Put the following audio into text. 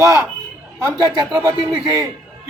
आमच्या छत्रपतींविषयी.